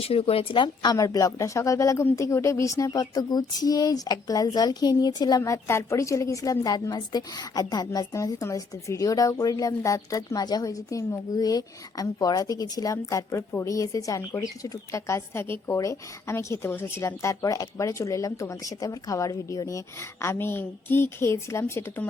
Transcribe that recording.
শুরু করেছিলাম আমার ব্লগটা। সকালবেলা ঘুম থেকে উঠে বিছানাপত্র গুছিয়ে এক গ্লাস জল খেয়ে নিয়েছিলাম, আর তারপরেই চলে গেছিলাম দাঁত মাজতে। আর দাঁত মাজতে মাজতে তোমাদের সাথে ভিডিওটাও করে নিলাম। দাঁত টাত মাজা হয়ে যেতে মুখ ধুয়ে আমি পড়াতে গেছিলাম। তারপরে পড়েই এসে চান করে কিছু টুকটাক কাজ থাকে করে আমি খেতে বসেছিলাম। তারপরে একবারে চলে এলাম তোমাদের সাথে আমার খাবার ভিডিও নিয়ে। আমি কি খেয়েছিলাম সেটা তোমরা।